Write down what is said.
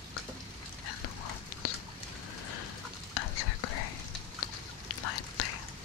In the woods as it rains lightly.